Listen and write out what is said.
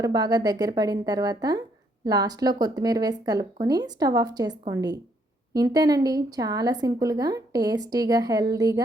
బాగా దగ్గర పడిన తర్వాత లాస్ట్లో కొత్తిమీర వేసి కలుపుకొని స్టవ్ ఆఫ్ చేసుకోండి. ఇంతేనండి, చాలా సింపుల్గా, టేస్టీగా, హెల్తీగా.